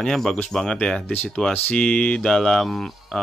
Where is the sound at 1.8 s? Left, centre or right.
Centre.